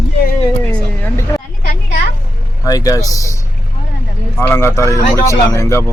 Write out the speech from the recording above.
Hi guys, ஆலங்காத்தால இதை முடிச்சு நாங்கள் எங்கே?